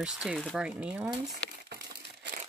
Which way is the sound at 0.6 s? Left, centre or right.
Right.